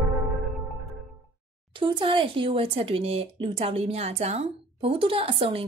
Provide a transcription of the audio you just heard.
ထူးခြားတဲ့လျှို့ဝှက်ချက်တွေနဲ့လူကြောက်လေးများအကြောင်းဗဟုသုတအစုံလင်။